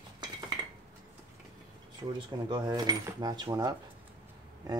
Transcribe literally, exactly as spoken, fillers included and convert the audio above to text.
So we're just gonna go ahead and match one up.